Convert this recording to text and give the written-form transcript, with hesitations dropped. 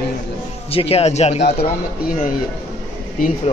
ये क्या जाली? बता तो रहा हूँ मैं, तीन है ये, तीन फ्लोर।